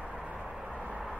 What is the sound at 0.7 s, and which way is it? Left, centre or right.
Vehicle, right.